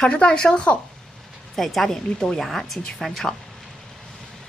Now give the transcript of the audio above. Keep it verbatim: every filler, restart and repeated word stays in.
炒至断生后，再加点绿豆芽进去翻炒。